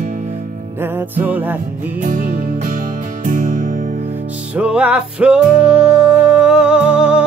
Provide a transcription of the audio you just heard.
And that's all I need. So I float.